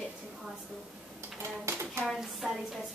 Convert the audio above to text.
Victim High School. Karen's Sally's best